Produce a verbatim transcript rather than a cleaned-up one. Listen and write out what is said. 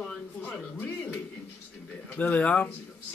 There they are.